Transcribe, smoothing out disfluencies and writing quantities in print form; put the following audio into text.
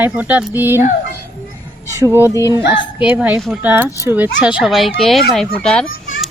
ভাইফোঁটার দিন, শুভ দিন আজকে ভাইফোঁটা, শুভেচ্ছা সবাইকে ভাইফোঁটার।